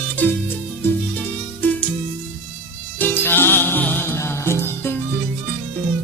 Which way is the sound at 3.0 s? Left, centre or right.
Left.